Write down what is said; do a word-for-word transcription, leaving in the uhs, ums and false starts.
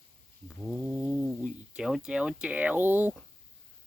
โอ้ยแจ๋วแจ๋วแจ๋ว